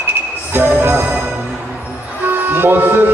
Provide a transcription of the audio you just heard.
Sẽ gặp một.